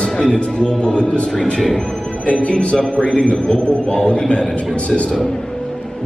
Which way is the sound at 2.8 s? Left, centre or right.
Left.